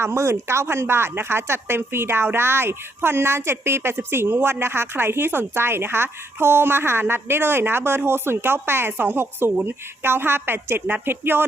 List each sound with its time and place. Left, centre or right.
0.0 s speech: right